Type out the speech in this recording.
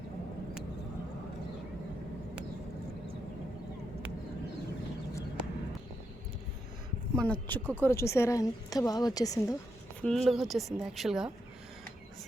మన చుక్కకూర చూసారా ఎంత బాగా వచ్చేసిందో, ఫుల్గా వచ్చేసింది యాక్చువల్గా.